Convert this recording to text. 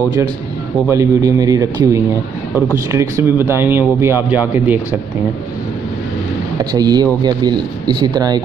Vouchers, वो वाली video मेरी रखी हुई हैं और कुछ ट्रिक्स भी बताई हुई हैं, वो भी आप जाके देख सकते हैं। अच्छा, ये हो गया बिल। इसी तरह एक।